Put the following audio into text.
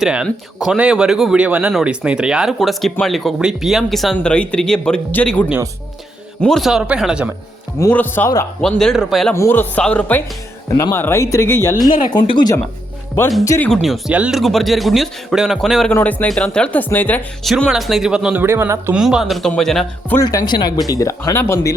ಕೊನೆಯವರೆಗೂ ವಿಡಿಯೋವನ್ನು ನೋಡಿ ಸ್ನೇಹಿತರೆ, ಯಾರು ಕೂಡ ಸ್ಕಿಪ್ ಮಾಡ್ಲಿಕ್ಕೆ ಹೋಗ್ಬಿಡಿ. PM Kisan ರೈತರಿಗೆ ಭರ್ಜರಿ ಗುಡ್ ನ್ಯೂಸ್. 3000 ರೂಪಾಯಿ ಹಣ ಜಮೆ. 3000, ಒಂದೆರಡು ರೂಪಾಯಿ ಅಲ್ಲ, 3000 ರೂಪಾಯಿ ನಮ್ಮ ರೈತರಿಗೆ ಎಲ್ಲರ ಅಕೌಂಟಿಗೂ ಜಮೆ. ಭರ್ಜರಿ ಗುಡ್ ನ್ಯೂಸ್, ಎಲ್ರಿಗೂ ಭರ್ಜರಿ ಗುಡ್ ನ್ಯೂಸ್. ವಿಡಿಯೋನ ಕೊನೆವರೆಗೂ ನೋಡಿ ಸ್ನೇಹಿತರೆ ಅಂತ ಹೇಳ್ತಾ ಸ್ನೇಹಿತರೆ, ಶುರು ಮಾಡೋಣ ಸ್ನೇಹಿತರೆ. ಇವತ್ತೊಂದು ವಿಡಿಯೋವನ್ನು ತುಂಬ ಅಂದ್ರೆ ತುಂಬ ಜನ ಫುಲ್ ಟೆನ್ಷನ್ ಆಗಿಬಿಟ್ಟಿದ್ದೀರಾ, ಹಣ ಬಂದಿಲ್ಲ.